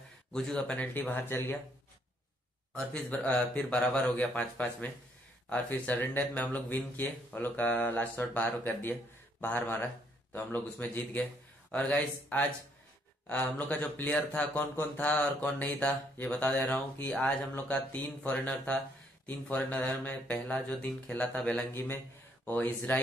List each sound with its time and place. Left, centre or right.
0.3 s mantra: centre; by 1.6 s left
2.9 s speech: centre
5.5 s mantra: left